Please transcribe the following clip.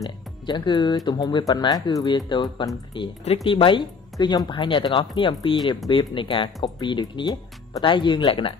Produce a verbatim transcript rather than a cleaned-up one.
អញ្ចឹងគឺទំហំវាប៉ុណ្ណាគឺវាទៅប៉ុនគ្នា។ Trick ទីបីគឺខ្ញុំបង្ហាញអ្នកទាំងអស់គ្នាអំពីរបៀបនៃការ copy ដូចគ្នាប៉ុន្តែយើងលក្ខណៈ។